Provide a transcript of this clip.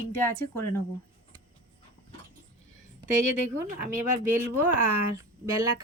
তিনটে আছে, করে নেবো। তো এই যে দেখুন, আমি এবার বেলবো, আর বেলনা।